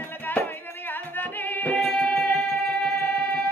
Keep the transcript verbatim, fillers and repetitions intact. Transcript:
కాలం కాదు.